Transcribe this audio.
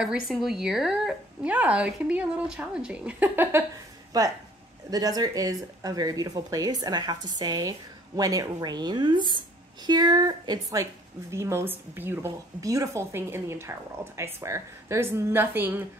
Every single year, yeah, it can be a little challenging. But the desert is a very beautiful place. And I have to say, when it rains here, it's like the most beautiful, beautiful thing in the entire world. I swear. There's nothing